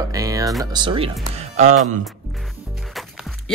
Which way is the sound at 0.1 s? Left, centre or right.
Centre.